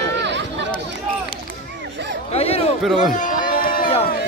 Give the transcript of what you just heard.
Caballero. Pero. Ya.